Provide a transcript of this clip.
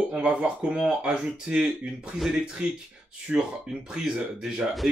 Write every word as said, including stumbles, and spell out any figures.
On va voir comment ajouter une prise électrique sur une prise déjà